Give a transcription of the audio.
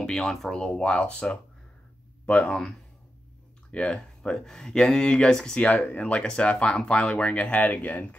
Be on for a little while. So, but yeah, and you guys can see, and like I said, I'm finally wearing a hat again.